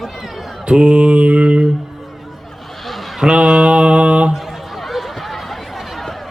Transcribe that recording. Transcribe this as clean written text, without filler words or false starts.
둘, 하나.